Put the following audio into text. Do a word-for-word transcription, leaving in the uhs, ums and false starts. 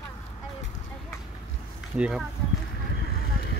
ดีครับ